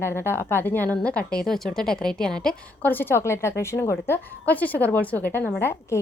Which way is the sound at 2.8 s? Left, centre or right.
Left.